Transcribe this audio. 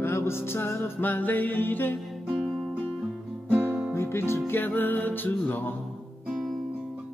I was tired of my lady. We've been together too long.